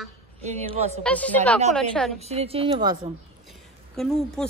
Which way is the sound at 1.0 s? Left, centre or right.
Centre.